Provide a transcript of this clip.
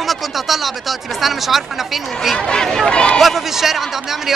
ما كنت هطلع بطاقتي، بس أنا مش عارفه أنا فين وإيه. واقفة في الشارع عند عبد المنعم.